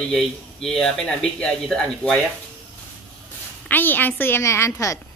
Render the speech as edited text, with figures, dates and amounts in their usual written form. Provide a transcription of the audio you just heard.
Gì bé này biết gì thích ăn vịt quay á. Ăn gì ăn xương em này ăn thịt.